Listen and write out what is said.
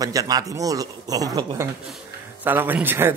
Pencet mati mulu, goblok banget. Salah pencet.